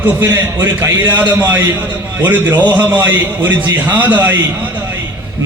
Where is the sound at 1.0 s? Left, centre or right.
Right.